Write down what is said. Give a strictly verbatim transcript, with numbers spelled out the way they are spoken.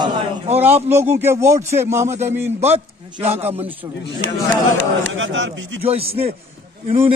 और आप लोगों के वोट से मोहम्मद अमीन भट्ट यहाँ का मिनिस्टर होगा। जो इसने इन्होंने।